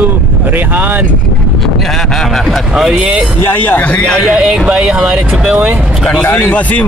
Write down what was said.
रेहान और ये याहिया एक भाई हमारे छुपे हुए हैं। वसीम।